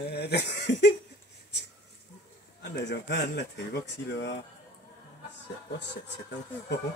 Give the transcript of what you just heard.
An la zawng khan an la thei bawk si lo a. Seh pawh seh chhe ta.